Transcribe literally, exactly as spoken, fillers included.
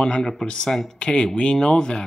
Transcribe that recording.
one hundred percent K. We know that.